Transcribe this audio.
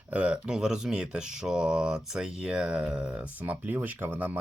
Ну, ви розумієте, що це є сама плівочка, вона